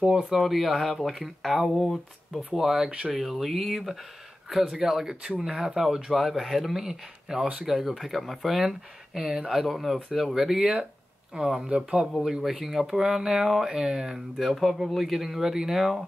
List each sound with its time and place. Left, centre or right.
0.0 s speech: centre
0.3 s speech: centre
7.6 s speech: centre
9.2 s speech: centre
9.5 s speech: centre